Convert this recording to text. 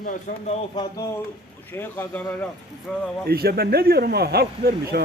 Sen de o fazla o şeyi kazanacak. Kusura da bakma. İşte ben ne diyorum ha, halk vermiş ha.